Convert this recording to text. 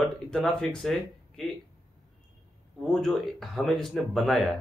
But इतना fix है कि वो जो हमें जिसने बनाया।